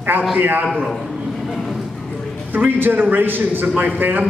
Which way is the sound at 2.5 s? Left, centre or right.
Right.